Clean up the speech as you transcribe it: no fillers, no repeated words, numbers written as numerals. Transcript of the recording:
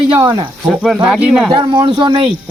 જવાના. સરપંચ, દાગીના. બાકી વધારે માણસો નહીં.